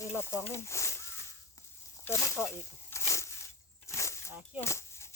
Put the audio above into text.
นี่รอบสองนี่ เติมมาเสาะอีก เคี่ยว